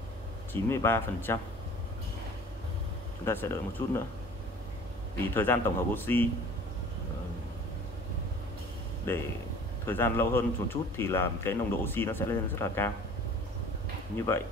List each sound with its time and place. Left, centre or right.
0.5 s speech: centre
3.3 s speech: centre
5.3 s speech: centre
9.1 s speech: centre
14.1 s speech: centre